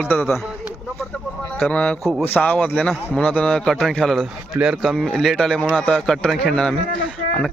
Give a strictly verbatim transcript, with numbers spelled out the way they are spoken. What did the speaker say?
बोलतात आता, कारण खूप सहा वाजले ना, म्हणून आता कटरन खेळायला प्लेअर कमी लेट आले, म्हणून आता कटरन खेळणार आम्ही आणि.